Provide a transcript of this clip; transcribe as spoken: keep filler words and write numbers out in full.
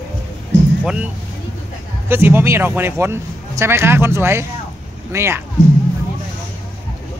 ฝน คือสีบ่มีดอกมาในฝนใช่ไหมคะคนสวย เนี่ย